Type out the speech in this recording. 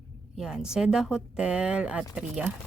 Yan, Seda Hotel Atria.